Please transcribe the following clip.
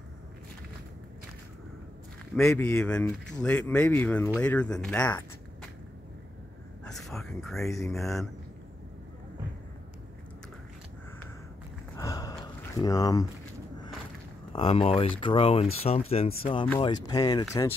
Maybe even later than that. That's fucking crazy, man. You know, I'm always growing something, so I'm always paying attention.